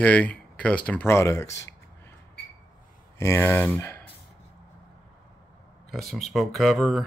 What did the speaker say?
Custom Products. And custom spoke cover.